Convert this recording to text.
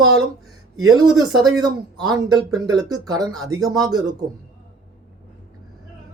பெரும்பாலும் 70% ஆண்கள் பெண்களுக்கு கடன் அதிகமாக இருக்கும்.